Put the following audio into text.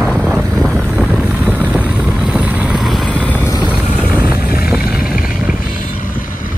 (no speech)